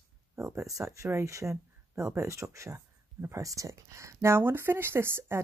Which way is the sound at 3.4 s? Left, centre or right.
Right.